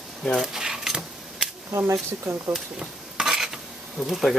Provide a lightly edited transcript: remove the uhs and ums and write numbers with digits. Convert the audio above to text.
Yeah. Or Mexican grocery. It looks like.